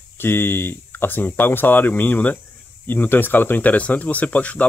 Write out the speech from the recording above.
Que, assim, paga um salário mínimo, né? E não tem uma escala tão interessante, você pode estudar.